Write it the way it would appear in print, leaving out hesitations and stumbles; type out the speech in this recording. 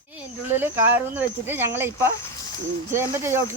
ഇതിന്റെ ഉള്ളിൽ കയറുമെന്ന് വെച്ചിട്ട് ഞങ്ങളിപ്പോൾ ചേമ്പിന്റെ ചോട്ടിൽ.